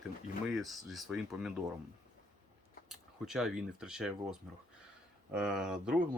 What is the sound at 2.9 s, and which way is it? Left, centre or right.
Speech, centre.